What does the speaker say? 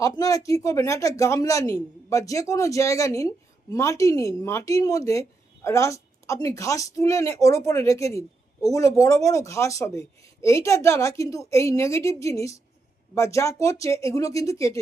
আপনারা কি করবেন, একটা গামলা নিন বা যে কোনো জায়গা নিন, মাটি নিন, মাটির মধ্যে আপনি ঘাস তুলে এনে ওর ওপরে রেখে দিন, ওগুলো বড় বড় ঘাস হবে। এইটার দ্বারা কিন্তু এই নেগেটিভ জিনিস বা যা করছে এগুলো কিন্তু কেটে।